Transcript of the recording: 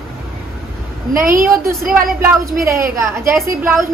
नहीं, वो दूसरे वाले ब्लाउज में रहेगा। जैसे ब्लाउज।